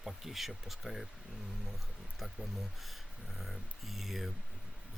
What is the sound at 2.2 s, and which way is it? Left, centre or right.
Speech, centre.